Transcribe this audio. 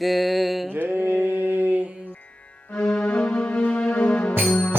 Jai.